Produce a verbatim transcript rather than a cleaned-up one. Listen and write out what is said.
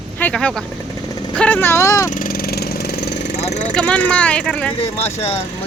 हाय का, हो का, खरंच ना हो. अगं, कमन मा हे करला. किडे माशा.